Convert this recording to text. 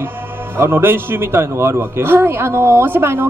練習みたいのがあるわけ？はい、お芝居の。